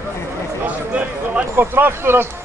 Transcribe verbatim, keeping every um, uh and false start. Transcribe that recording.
Kod traktora.